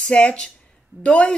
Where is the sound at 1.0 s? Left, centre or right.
Centre.